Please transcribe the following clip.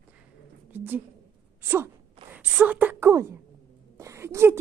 Иди. Что? Что такое? Я.